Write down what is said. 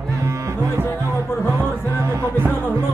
No echen agua, por favor, serán decomisados los.